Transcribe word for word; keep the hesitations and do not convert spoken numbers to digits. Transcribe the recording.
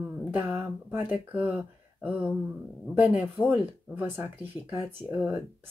Da, poate că um, benevol vă sacrificați uh,